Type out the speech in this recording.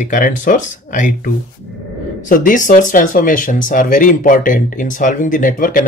The current source I2. So these source transformations are very important in solving the network.